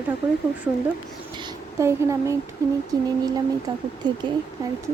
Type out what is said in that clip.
ঠাকুরই খুব সুন্দর। তাই এখানে আমি একটুখানি কিনে নিলাম এই কাকুর থেকে আর কি।